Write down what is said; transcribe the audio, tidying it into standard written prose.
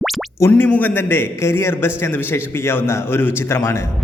ഉണ്ണിമുകുന്ദന്റെ career best എന്ന് വിശേഷിപ്പിക്കാവുന്ന ഒരു ചിത്രമാണ്.